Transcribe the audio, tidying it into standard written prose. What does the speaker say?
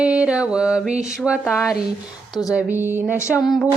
भैरव विश्वतारी तुझ वीण शंभू.